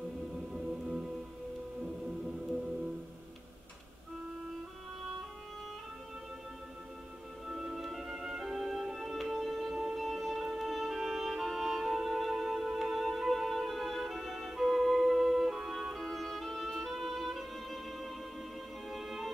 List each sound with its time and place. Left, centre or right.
0.5 s music: centre
7.4 s music: centre